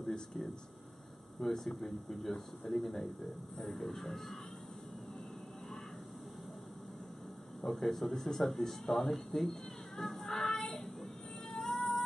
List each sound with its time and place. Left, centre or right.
1.4 s speech: centre
7.6 s speech: centre
10.2 s child singing: centre
11.5 s music: centre